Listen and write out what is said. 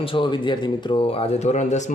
છો વિદ્યાર્થી મિત્રો? આજે ધોરણ 10.